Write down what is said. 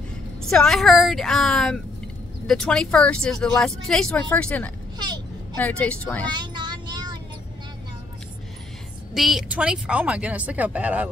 So I heard the 21st is the last. Today's 21st, isn't it? Hey. No, today's 20th. The 20. Oh my goodness, look how bad I look.